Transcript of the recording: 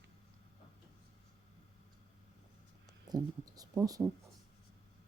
W ten oto sposób.